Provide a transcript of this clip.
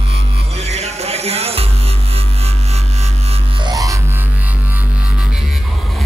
I want you to get up right now.